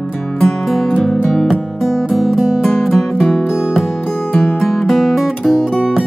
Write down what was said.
(no speech)